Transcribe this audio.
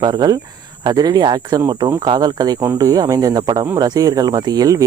அதிரடி ஆக்ஷன் மற்றும் காதல் கதை கொண்டு அமைந்த இந்த படம் ரசிகர்கள் மத்தியில்.